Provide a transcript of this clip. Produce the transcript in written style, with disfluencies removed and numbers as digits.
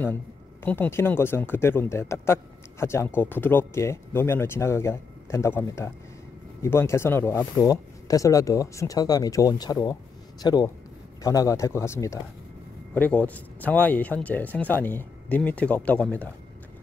퐁퐁 튀는 것은 그대로인데 딱딱하지 않고 부드럽게 노면을 지나가게 된다고 합니다. 이번 개선으로 앞으로 테슬라도 승차감이 좋은 차로 새로 변화가 될 것 같습니다. 그리고 상하이 현재 생산이 limit가 없다고 합니다.